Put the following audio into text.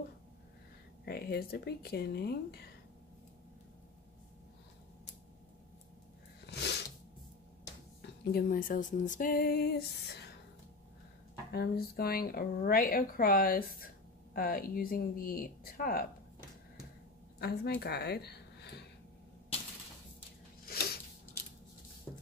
All right, here's the beginning. Give myself some space. I'm just going right across using the top as my guide.